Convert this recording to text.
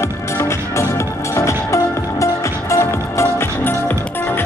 (no speech)